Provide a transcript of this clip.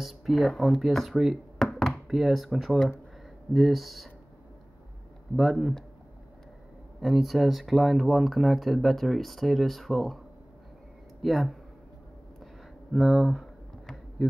On PS3 PS controller this button, and it says client 1 connected, battery status full. Yeah, now you